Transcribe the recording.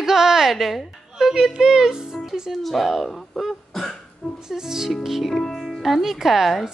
God, look at this. She's in love. This is too cute. Anika.